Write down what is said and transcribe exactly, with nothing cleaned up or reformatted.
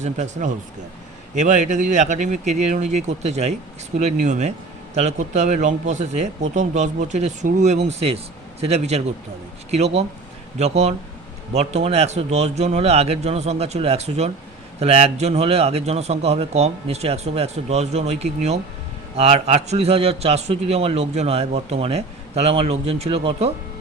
Fraction whole square. এবার এটাকে যদি একাডেমিক কেরিয়ার অনুযায়ী করতে চাই স্কুলের নিয়মে, তাহলে করতে হবে লং প্রসেসে প্রথম দশ বছরের শুরু এবং শেষ সেটা বিচার করতে হবে। কীরকম? যখন বর্তমানে একশো দশ জন হলে আগের জনসংখ্যা ছিল একশো জন, তাহলে একজন হলে আগের জনসংখ্যা হবে কম, নিশ্চয়ই একশো বা একশো দশ জন, ঐকিক নিয়ম। আর আটচল্লিশ হাজার চারশো যদি আমার লোকজন হয় বর্তমানে, তাহলে আমার লোকজন ছিল কত?